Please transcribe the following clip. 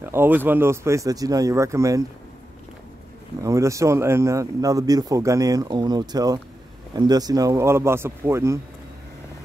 Always one of those places that you know you recommend. And we're just showing another beautiful Ghanaian owned hotel, and just, you know, we're all about supporting.